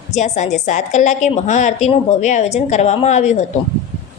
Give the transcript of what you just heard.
જ્યાં સાંજે 7 કલાકે મહાઆરતીનું ભવ્ય આયોજન કરવામાં આવ્યું હતું.